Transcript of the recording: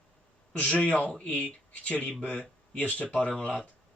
żyją i chcieliby jeszcze parę lat.